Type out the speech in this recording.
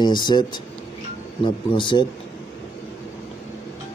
7, n ap pran 7.